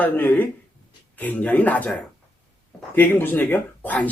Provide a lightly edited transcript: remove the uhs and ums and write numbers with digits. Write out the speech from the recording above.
참여율이 굉장히 낮아요. 그 얘기는 무슨 얘기예요?